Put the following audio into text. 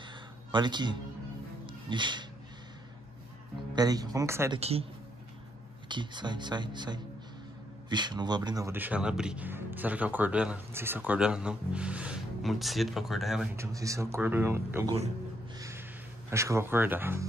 Olha aqui. Ixi. Pera aí, como que sai daqui? Aqui, sai, sai, sai. Vixe, eu não vou abrir não, vou deixar ela abrir. Será que eu acordo ela? Não sei se eu acordo ela não. Muito cedo pra acordar ela, gente. Eu não sei se eu acordo ela. Eu acho que eu vou acordar.